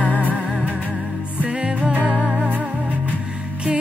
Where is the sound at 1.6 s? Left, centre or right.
Right.